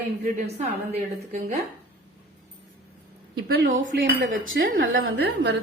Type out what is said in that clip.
இன்கிரீடியன்ஸும் அளந்து எடுத்துக்கோங்க. இப்போ லோ ஃப்ளேம்ல வச்சு நல்லா வந்து வறுத்து.